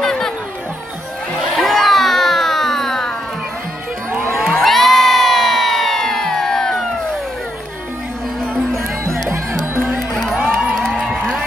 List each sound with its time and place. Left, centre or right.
0.0 s chatter: centre
1.5 s a sound: centre
4.3 s crowd: centre
9.3 s music: right
9.9 s music: centre
10.4 s crowd: centre